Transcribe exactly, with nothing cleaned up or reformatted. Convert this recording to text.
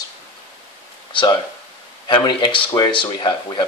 So, how many x squareds do we have? We have